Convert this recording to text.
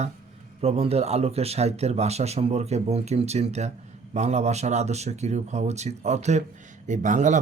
প্রবন্ধের আলোকে সাহিত্যের ভাষা সম্পর্কে বঙ্কিম চিন্তা, বাংলা ভাষার আদর্শ কীরূপ হওয়া উচিত। অতএব এই বাংলা।